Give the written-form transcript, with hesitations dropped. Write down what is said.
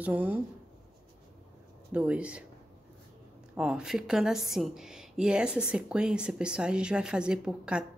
1, 2. Ó, ficando assim. E essa sequência, pessoal, a gente vai fazer por